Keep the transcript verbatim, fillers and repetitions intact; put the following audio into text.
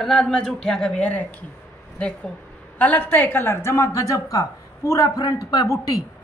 ना मैं झूठिया का भी रखी। देखो अलग तय कलर जमा गजब का, पूरा फ्रंट पे बूटी।